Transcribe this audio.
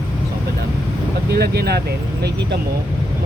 So, lang. Pag nilagay natin, makikita mo,